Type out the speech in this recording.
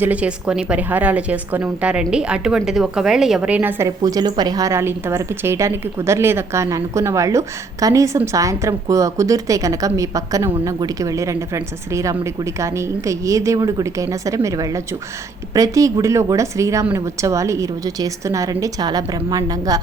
పూజలు చేసుకొని పరిహారాలు చేసుకొని ఉంటారండి. అటువంటిది ఒకవేళ ఎవరైనా సరే పూజలు పరిహారాలు ఇంతవరకు చేయడానికి కుదరలేదక్క అని అనుకున్న వాళ్ళు కనీసం సాయంత్రం కుదిరితే కనుక మీ పక్కన ఉన్న గుడికి వెళ్ళి రండి ఫ్రెండ్స్. శ్రీరాముడి గుడి కానీ ఇంకా ఏ దేవుడి గుడికైనా సరే మీరు వెళ్ళొచ్చు. ప్రతి గుడిలో కూడా శ్రీరాముని ఉత్సవాలు ఈరోజు చేస్తున్నారండి చాలా బ్రహ్మాండంగా.